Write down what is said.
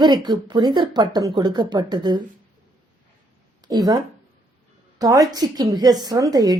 இவருக்கு புனிதர் பட்டம் கொடுக்கப்பட்டது. இவர் தாழ்ச்சிக்கு மிக சிறந்த.